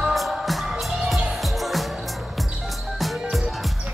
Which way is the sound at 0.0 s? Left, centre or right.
Centre.